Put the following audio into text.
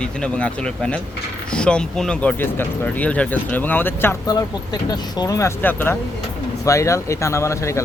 Design এবং আঁচলের panel সম্পূর্ণ গর্জিয়াস কাজ করা, রিয়েল ঝাড় কাজ করা। এবং আমাদের চারতলার প্রত্যেকটা শোরুমে আসলে আপনারা ভাইরাল এই তানাবানা শাড়ি।